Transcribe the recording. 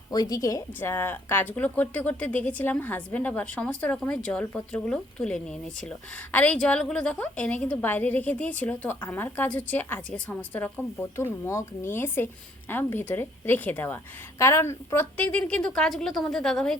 ওইদিকে যা কাজগুলো করতে করতে দেখেছিলাম হাজব্যান্ড আবার সমস্ত রকমের জলপত্রগুলো তুলে নিয়ে এনেছিল। আর এই জলগুলো দেখো এনে কিন্তু বাইরে রেখে দিয়েছিল। তো আমার কাজ হচ্ছে আজকে সমস্ত রকম বোতল মগ নিয়ে এসে ভেতরে রেখে দেওয়া, কারণ প্রত্যেক দিন কিন্তু কাজগুলো তোমাদের দাদাভাই।